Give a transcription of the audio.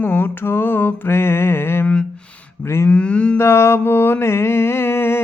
মুঠো প্রেম বৃন্দাবনে।